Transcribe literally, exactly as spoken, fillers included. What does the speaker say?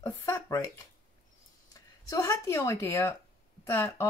of fabric. So I had the idea that